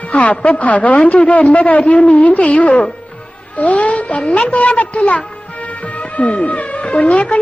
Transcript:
അപ്പൊ ഭഗവാൻ ചെയ്ത എല്ലാ കാര്യവും നീയും ചെയ്യുവോ? എല്ലാം ചെയ്യാൻ പറ്റില്ല. ഉണ്ണിയെ കൊണ്ട്.